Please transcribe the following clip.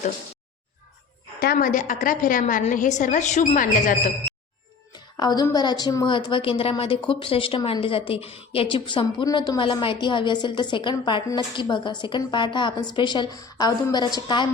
त्यामध्ये 11 फेऱ्या मारणे हे सर्वात शुभ मानलं जातं. औदुंबराचे महत्त्व केंद्रामध्ये खूप श्रेष्ठ मानले जाते. याची संपूर्ण तुम्हाला माहिती हवी असेल तर सेकंड पार्ट नक्की बघा. सेकंड पार्ट हा आपण स्पेशल औदुंबराचे काय.